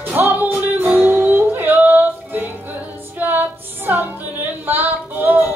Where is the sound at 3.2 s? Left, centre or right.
Right.